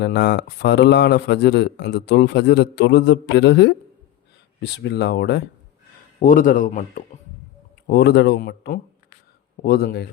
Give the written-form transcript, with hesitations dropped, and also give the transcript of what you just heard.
நான் ஃபர்லான ஃபஜ்ரு, அந்த ஃபஜ்ரை தொழுத பிறகு பிஸ்மில்லாவோட ஒரு தடவை மட்டும் ஓதுங்க.